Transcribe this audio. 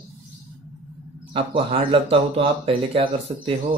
आपको हार्ड लगता हो तो आप पहले क्या कर सकते हो?